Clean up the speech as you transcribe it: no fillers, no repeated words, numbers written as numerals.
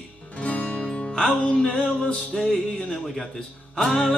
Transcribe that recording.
I will never stay. And then we got this.